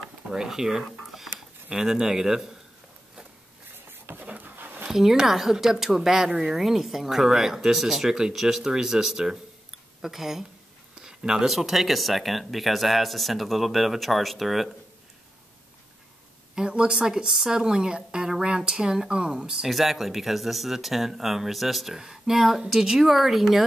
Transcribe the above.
Right here, and the negative. And you're not hooked up to a battery or anything right now. Correct. This is strictly just the resistor. Okay. Now this will take a second because it has to send a little bit of a charge through it. And it looks like it's settling at around 10 ohms. Exactly, because this is a 10 ohm resistor. Now, did you already know